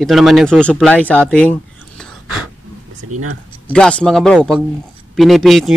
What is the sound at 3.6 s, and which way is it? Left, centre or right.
Speech, centre.